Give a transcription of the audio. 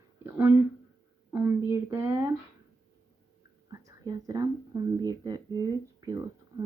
11-də açıq yazıram. 11-də 3 plus.